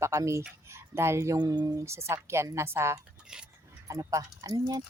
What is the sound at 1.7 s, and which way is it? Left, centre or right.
Speech, right.